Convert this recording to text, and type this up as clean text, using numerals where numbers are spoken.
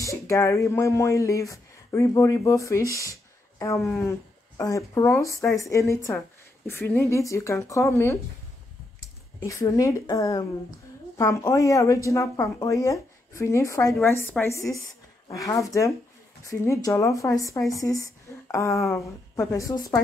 Gari, moi moi leaf, ribo ribo fish, prawns, that is anytime. If you need it, you can call me. If you need palm oil, original palm oil. If you need fried rice spices, I have them. If you need jollof rice spices, pepper soup spices.